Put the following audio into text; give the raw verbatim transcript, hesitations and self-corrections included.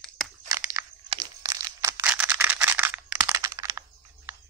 (no speech)